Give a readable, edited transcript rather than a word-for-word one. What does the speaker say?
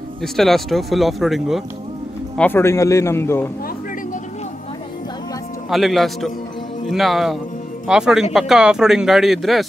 ಇಷ್ಟೇ last full of roading. Of ರೋಡಿಂಗಲ್ಲಿ ನಮ್ಮದು ಅಲ್ಲಿಗೆ ಲಾಸ್ಟು. ಇನ್ನು ಆಫ್ ರೋಡಿಂಗ್ ಪಕ್ಕ ಆಫ್ ರೋಡಿಂಗ್ ಗಾಡಿ ಇದ್ದರೆ.